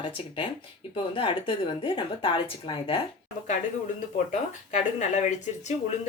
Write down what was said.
அரைச்சிக்கிட்டேன். இப்போ வந்து அடுத்தது வந்து நம்ம தாளிச்சுக்கலாம். இதை நம்ம கடுகு உளுந்து போட்டோம். கடுகு நல்லா வெடிச்சிருச்சு. உளுந்து.